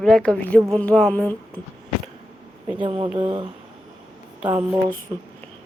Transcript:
Bir dakika, video modunu almayı unuttum. Video modu tam bu olsun.